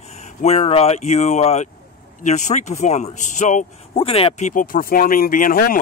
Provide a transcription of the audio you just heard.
where there's street performers. So we're going to have people performing being homeless.